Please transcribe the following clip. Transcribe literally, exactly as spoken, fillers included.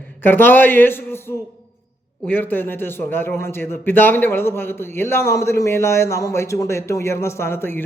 കർത്താവായ യേശു ക്രിസ്തു ഉയർത്തെഴുന്നേറ്റ് സ്വർഗാരോഹണം ചെയ്ത് പിതാവിന്റെ വലതുഭാഗത്ത് എല്ലാ നാമത്തിലും മേലായ നാമം വഹിച്ചുകൊണ്ട് ഏറ്റവും ഉയർന്ന സ്ഥാനത്ത്.